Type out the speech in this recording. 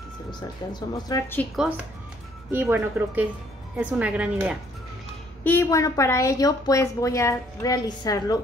Se los alcanzo a mostrar, chicos. Y bueno, creo que es una gran idea. Y bueno, para ello pues voy a realizarlo.